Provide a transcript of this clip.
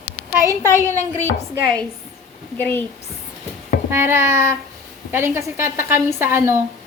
Kain tayo ng grapes, guys. Grapes. Para, galing kasi kata kami sa ano,